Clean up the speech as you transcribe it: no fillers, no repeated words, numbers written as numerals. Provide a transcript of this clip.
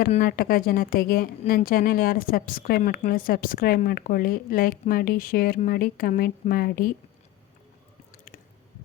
ಕರ್ನಾಟಕ ಜನತೆಗೆ ನನ್ನ ಚಾನೆಲ್ ಯಾರು ಸಬ್ಸ್ಕ್ರೈಬ್ ಮಾಡ್ಕೊಳ್ಳಿ, ಸಬ್ಸ್ಕ್ರೈಬ್ ಮಾಡ್ಕೊಳ್ಳಿ, ಲೈಕ್ ಮಾಡಿ, ಶೇರ್ ಮಾಡಿ, ಕಮೆಂಟ್ ಮಾಡಿ.